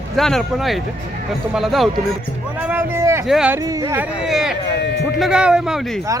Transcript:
जाणार पण आहेत. तर तुम्हाला जाऊ तुम्ही. जय हरी. कुठलं गाव आहे माऊली?